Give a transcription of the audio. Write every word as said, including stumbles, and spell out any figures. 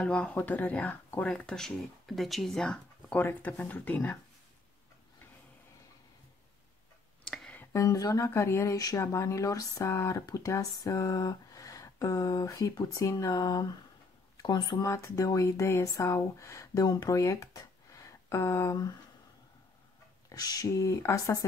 Lua hotărârea corectă și decizia corectă pentru tine. În zona carierei și a banilor s-ar putea să uh, fii puțin uh, consumat de o idee sau de un proiect uh, și asta se